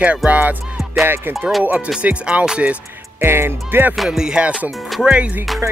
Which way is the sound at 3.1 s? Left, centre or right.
Right.